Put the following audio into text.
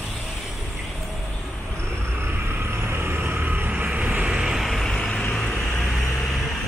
(no speech)